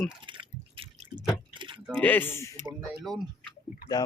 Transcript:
Yes. Yung ibang nylon.